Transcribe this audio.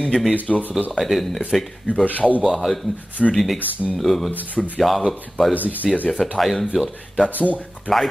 Sinngemäß dürfte das den Effekt überschaubar halten für die nächsten 5 Jahre, weil es sich sehr, sehr verteilen wird. Dazu bleibt